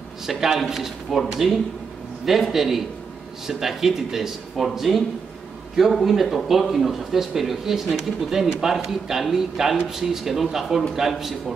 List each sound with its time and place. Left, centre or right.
0.3 s speech: centre
2.2 s speech: centre